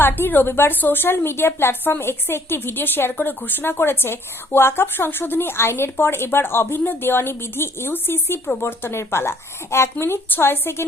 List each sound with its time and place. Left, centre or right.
0.0 s a woman's voice: left